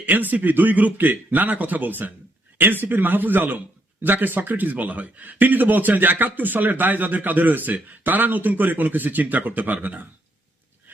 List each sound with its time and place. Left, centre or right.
0.0 s a man's voice: right